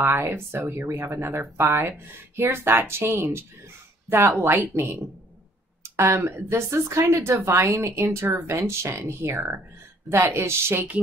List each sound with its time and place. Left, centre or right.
0.1 s speech: right
0.8 s speech: right
5.8 s speech: right